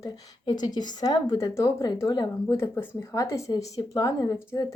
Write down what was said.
І тоді все буде добре, і доля вам буде посміхатися, і всі плани ви втілите.